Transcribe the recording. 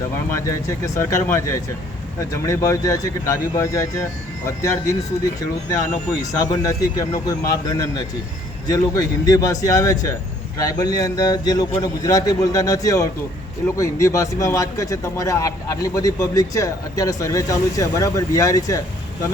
દબાણમાં જાય છે કે સરકારમાં જાય છે, જમણી બાજુ જાય છે કે ડાબી બાજુ જાય છે. અત્યાર દિન સુધી ખેડૂતને આનો કોઈ હિસાબ જ નથી કે એમનો કોઈ માપદંડ જ નથી. જે લોકો હિન્દી ભાષી આવે છે, ટ્રાઇબલની અંદર જે લોકોને ગુજરાતી બોલતા નથી આવડતું, એ લોકો હિન્દી ભાષામાં વાત કરે છે. તમારે આટલી બધી પબ્લિક છે, અત્યારે સર્વે ચાલુ છે, બરાબર, બિહારી છે, તમે.